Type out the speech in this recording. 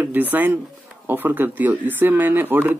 Design offer करती है। इसे मैंने ऑर्डर।